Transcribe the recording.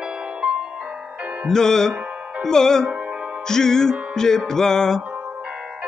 Ne me jugez pas.